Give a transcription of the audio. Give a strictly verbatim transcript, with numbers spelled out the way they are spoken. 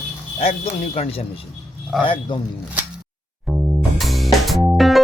একদম new condition machine, একদম new.